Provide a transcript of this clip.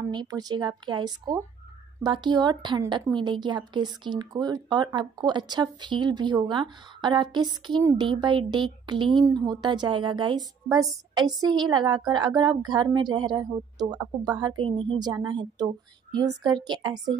नहीं पहुंचेगा आपके आइज़ को, बाकी और ठंडक मिलेगी आपके स्किन को और आपको अच्छा फील भी होगा और आपकी skin day by day clean होता जाएगा गाइस। बस ऐसे ही लगाकर अगर आप घर में रह रहे हो तो आपको बाहर कहीं नहीं जाना है तो यूज़ करके ऐसे ही।